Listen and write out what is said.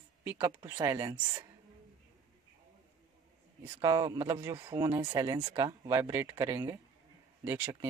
Pick up to silence, इसका मतलब जो फ़ोन है साइलेंस का वाइब्रेट करेंगे, देख सकते हैं।